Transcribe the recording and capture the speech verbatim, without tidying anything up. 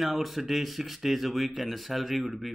Hours a day, six days a week, and the salary would be.